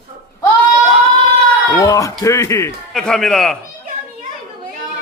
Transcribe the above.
와, 대위. 시작합니다.